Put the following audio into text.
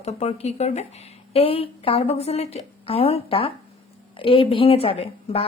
অতঃপর কি করবে, এই কার্বক্সিলেট আয়নটা এই ভেঙে যাবে বা